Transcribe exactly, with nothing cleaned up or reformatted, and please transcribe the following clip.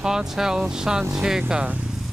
Hotel Santika.